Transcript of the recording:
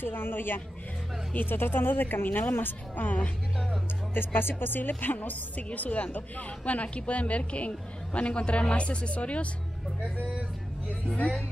Sudando ya. Y estoy tratando de caminar lo más despacio posible para no seguir sudando. Bueno, aquí pueden ver que van a encontrar más accesorios.